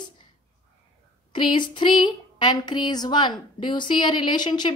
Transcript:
Crease 3 and crease 1. Do you see a relationship?